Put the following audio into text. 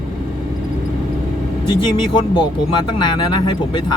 จริงๆ มีคนบอกผมมาตั้งนานแล้วนะ ให้ผมไปถ่าย